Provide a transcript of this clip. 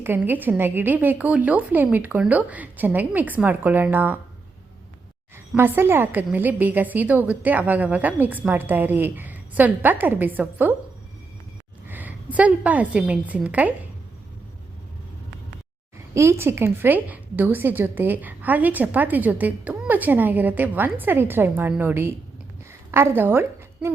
ಚಿಕನ್ಗೆ ಚೆನ್ನಾಗಿ ಹಿಡಿಬೇಕು. Low flame ಇಟ್ಕೊಂಡು ಚೆನ್ನಾಗಿ ಮಿಕ್ಸ್ ಮಾಡ್ಕೊಳ್ಳೋಣ. ಮಸಾಲೆ ಹಾಕಿದ್ಮೇಲೆ ಬೇಗ ಸೀದೋಗುತ್ತೆ, ಅವಾಗವಾಗ ಮಿಕ್ಸ್ ಮಾಡ್ತಾಯಿರಿ. ಸ್ವಲ್ಪ ಕರಿಬೇವು ಸೊಪ್ಪು, ಸ್ವಲ್ಪ ಹಸಿಮೆಣಸಿನ್ಕಾಯಿ. ಈ ಚಿಕನ್ ಫ್ರೈ ದೋಸೆ ಜೊತೆ ಹಾಗೆ ಚಪಾತಿ ಜೊತೆ ತುಂಬ ಚೆನ್ನಾಗಿರುತ್ತೆ. ಒಂದ್ಸರಿ ಟ್ರೈ ಮಾಡಿ ನೋಡಿ. ಅರ್ಧ ಹೋಳು.